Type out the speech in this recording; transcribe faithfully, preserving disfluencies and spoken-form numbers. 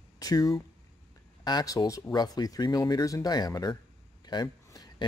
Two axles roughly three millimeters in diameter, okay?